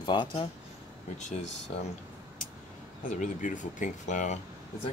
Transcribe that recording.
Ovata, which is has a really beautiful pink flower. It's